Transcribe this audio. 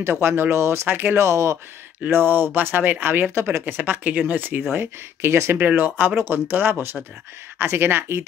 Cuando lo saque lo vas a ver abierto, pero que sepas que yo no he sido, ¿eh? Que yo siempre lo abro con todas vosotras. Así que nada, y